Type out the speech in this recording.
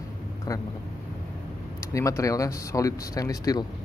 Keren banget. Ini materialnya solid stainless steel.